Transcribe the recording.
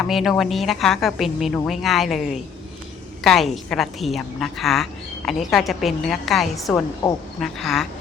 เมนูวันนี้นะคะก็เป็นเมนูง่ายๆเลย ไก่กระเทียมนะคะ อันนี้ก็จะเป็นเนื้อไก่ส่วนอกนะคะ